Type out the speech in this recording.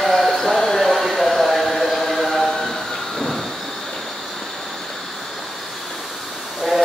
最後でお待ちください。お願いいたします。